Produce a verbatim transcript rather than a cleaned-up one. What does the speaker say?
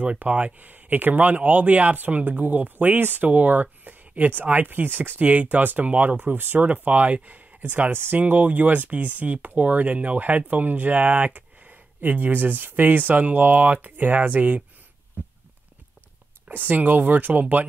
Android Pie. It can run all the apps from the Google Play Store. It's I P sixty-eight dust and waterproof certified. It's got a single U S B C port and no headphone jack. It uses face unlock. It has a single virtual button.